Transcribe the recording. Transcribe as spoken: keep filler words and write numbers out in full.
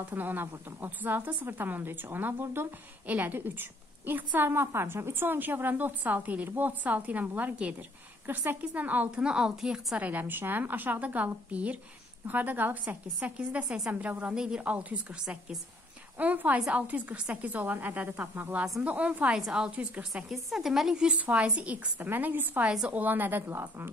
Altını ona vurdum. otuz altı, sıfır tam onda üçü ona vurdum. Elədi üç. İxtisarımı aparmışam. üçü on ikiyə vuranda otuz altı eləyir. Bu otuz altı ilə bunlar gedir. qırx səkkiz ilə altını altıya ixtisar eləmişəm. Aşağıda qalıb bir, yuxarıda qalıb səkkiz. səkkizi də səksən birə vuranda eləyir altı yüz qırx səkkiz. on faizi altı yüz qırx səkkiz olan ədədi tapmaq lazımdır. on faizi altı yüz qırx səkkiz isə deməli yüz faizi x-dir. Mənə yüz faizi olan ədəd lazımdır.